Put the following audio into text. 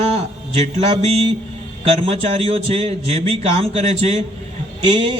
જેટલા બી કર્મચારીઓ છે, જે બી કામ કરે છે, એ.